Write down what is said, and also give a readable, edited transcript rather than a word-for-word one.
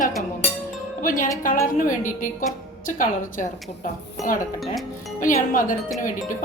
ഉണ്ടാക്കാൻ പോകുന്നത്. അപ്പോൾ ഞാൻ കളറിന് വേണ്ടിയിട്ട് കുറച്ച് കളർ ചേർക്കും കേട്ടോ, അത് നടക്കട്ടെ. അപ്പോൾ ഞാൻ മധുരത്തിന് വേണ്ടിയിട്ട്